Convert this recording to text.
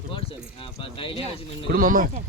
குடும்பமா.